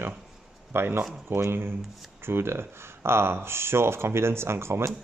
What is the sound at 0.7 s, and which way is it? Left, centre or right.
Speech, right.